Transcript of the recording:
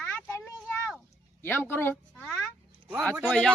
હા, તમે જાઓ. એમ કરું? હા. આ તો એમ.